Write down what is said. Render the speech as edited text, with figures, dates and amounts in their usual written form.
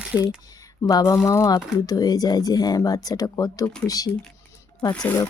বাবা মাও আপ্লুত হয়ে যায় যে হ্যাঁ, বাচ্চাটা কত খুশি। বাচ্চা।